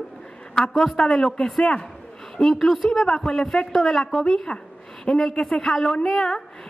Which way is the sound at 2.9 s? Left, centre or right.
Centre.